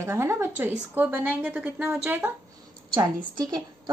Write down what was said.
है ना बच्चों। इसको बनाएंगे तो कितना हो जाएगा 40, ठीक है। तो।